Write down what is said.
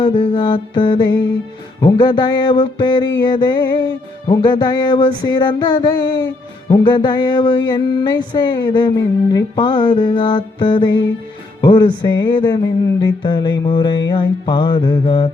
பாதுகாத்ததே. உங்க தயவு பெரியதே, உங்க தயவு சிறந்ததே, உங்க தயவு என்னை சேதமின்றி பாதுகாத்ததே. ஒரு சேதமின்றி தலைமுறையாய் பாதுகாத்ததே.